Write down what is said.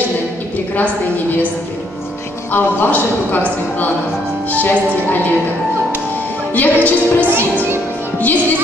И прекрасной невесты. А в ваших руках, Светлана, счастье Олега. Я хочу спросить, если